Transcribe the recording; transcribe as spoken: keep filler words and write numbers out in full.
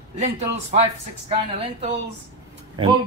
Lentils, five, six kind of lentils. And-